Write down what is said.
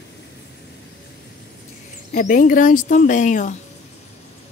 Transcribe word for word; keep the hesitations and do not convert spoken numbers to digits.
É bem grande também, ó.